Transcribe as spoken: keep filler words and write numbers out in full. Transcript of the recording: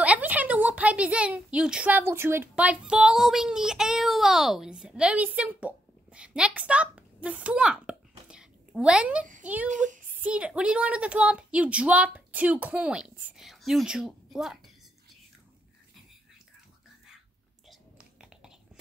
Every time the warp pipe is in, you travel to it by following the arrows. Very simple. Next up, the thwomp. When you see, when you go into the thwomp, you drop two coins. You drop.